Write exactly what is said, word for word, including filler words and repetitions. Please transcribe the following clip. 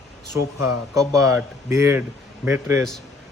Sofa, કબાટ, bed, mattress.